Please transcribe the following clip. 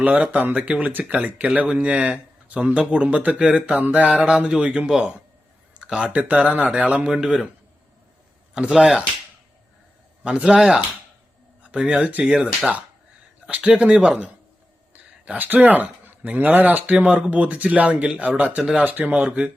ഉള്ളവരെ തന്തയ്ക്ക് വിളിച്ച് കളിക്കല്ലേ കുഞ്ഞെ. സ്വന്തം കുടുംബത്തെ കയറി തന്ത ആരടാന്ന് ചോദിക്കുമ്പോ കാട്ടിത്തരാൻ അടയാളം വേണ്ടി വരും. മനസ്സിലായ? മനസ്സിലായ? അപ്പൊ ഇനി അത് ചെയ്യരുത് കേട്ടാ. രാഷ്ട്രീയമൊക്കെ നീ പറഞ്ഞു, രാഷ്ട്രീയമാണ്. നിങ്ങളെ രാഷ്ട്രീയം അവർക്ക് ബോധിച്ചില്ലാന്നെങ്കിൽ അവരുടെ അച്ഛന്റെ രാഷ്ട്രീയം അവർക്ക്.